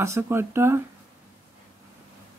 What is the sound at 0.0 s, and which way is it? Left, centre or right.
Speech, centre.